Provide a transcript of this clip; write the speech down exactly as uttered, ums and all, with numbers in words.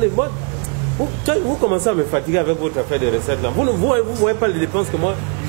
Moi, vous, vous commencez à me fatiguer avec votre affaire de recettes là. Vous ne vous, vous voyez pas les dépenses que moi.